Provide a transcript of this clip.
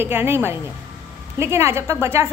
क्या नहीं मरेंगे। लेकिन हाँ, जब तक बचा।